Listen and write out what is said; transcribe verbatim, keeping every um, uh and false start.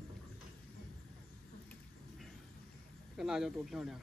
这个辣椒多漂亮！